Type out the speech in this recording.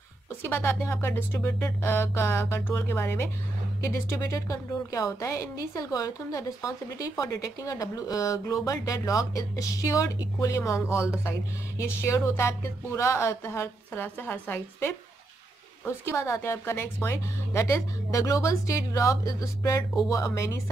उसके बाद आते हैं आपका डिस्ट्रीब्यूटेड कंट्रोल के बारे में कि डिस्ट्रीब्यूटेड कंट्रोल क्या होता है। In this algorithm the responsibility for detecting a global deadlock is shared equally among all the side. ये शेयर्ड होता है आपके पूरा हर तरह से हर साइड्स पे। उसके बाद आते हैं आपका next point, that is the global state graph is spread over many।